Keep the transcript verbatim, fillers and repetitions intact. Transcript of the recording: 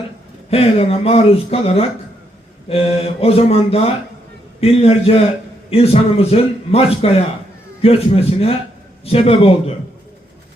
Heyelana maruz kalarak e, o zaman da binlerce insanımızın Maçka'ya göçmesine sebep oldu.